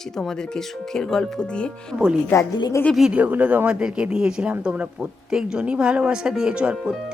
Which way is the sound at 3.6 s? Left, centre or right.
Centre.